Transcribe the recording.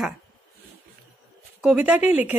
কবিতাটি লিখে।